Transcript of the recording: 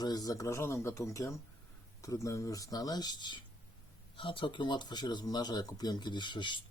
Że jest zagrożonym gatunkiem, trudno ją już znaleźć, a całkiem łatwo się rozmnaża. Ja kupiłem kiedyś 6